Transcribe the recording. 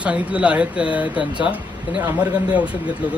सांगितलेला आहे त्यांचा, त्यांनी अमरगंध हे औषध घेतलं होतं.